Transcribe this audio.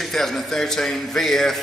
2013 VF.